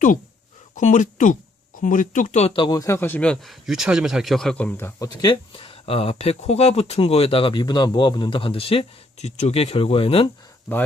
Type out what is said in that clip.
뚝, 콧물이 뚝, 콧물이 뚝 떨어졌다고 생각하시면 유치하지만 잘 기억할 겁니다. 어떻게? 아, 앞에 코가 붙은 거에다가 미분하면 뭐가 붙는다? 반드시 뒤쪽의 결과에는.